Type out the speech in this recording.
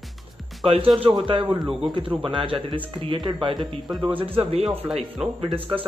Culture जो होता है वो लोगों के थ्रू बनाया जाता है। It is created by the people because it is a way of life, no? We discussed.